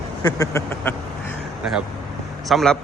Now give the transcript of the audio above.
นะครับ สำหรับ